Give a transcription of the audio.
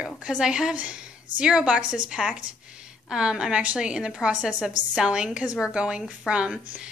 Because I have 0 boxes packed. I'm actually in the process of selling because we're going from